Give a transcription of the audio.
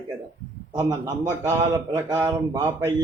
కదా. తమ నమ్మకాల ప్రకారం బాపయ్య.